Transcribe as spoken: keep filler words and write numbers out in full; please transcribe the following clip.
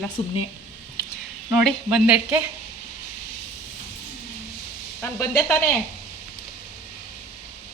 ಸುಮ್ಮನೆ ನೋಡಿ ಬಂದಕ್ಕೆ ನಾನು ಬಂದೆ ತಾನೇ.